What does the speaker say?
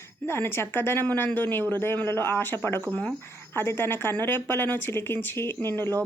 దాని చక్కదనమునందు నీ హృదయములలో ఆశపడకుము. అది తన కనురెప్పలను చిలికించి నిన్ను.